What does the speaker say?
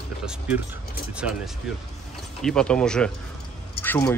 Это спирт, специальный спирт. И потом уже шумовидоизоляция.